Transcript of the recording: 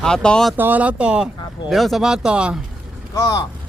ต่อต่อแล้วต่อ ครับผม เดี๋ยวสัมภาษณ์ต่อ ก็